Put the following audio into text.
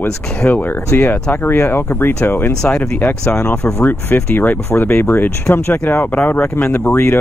Was killer. So yeah, Taqueria El Cabrito inside of the Exxon off of Route 50 right before the Bay Bridge. Come check it out, but I would recommend the burrito.